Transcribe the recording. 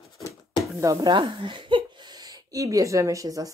Dobra. I bierzemy się za